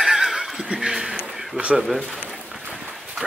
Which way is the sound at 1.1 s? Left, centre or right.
Right.